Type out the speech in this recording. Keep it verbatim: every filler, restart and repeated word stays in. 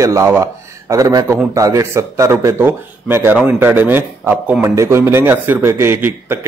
अलावा अगर मैं कहूं टारगेट सत्तर रुपए, तो मैं कह रहा हूं इंट्राडे में आपको मंडे को ही मिलेंगे। अस्सी रुपए के एक वीक तक।